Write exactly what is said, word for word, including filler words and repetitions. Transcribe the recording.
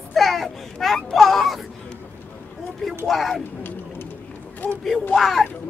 Help us. We'll be one. We'll be one.